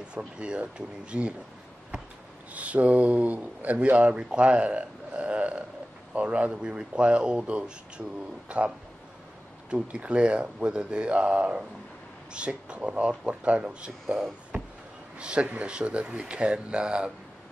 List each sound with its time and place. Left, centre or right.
0.1 s speech: centre
2.5 s speech: right
14.0 s speech: centre
15.1 s speech: centre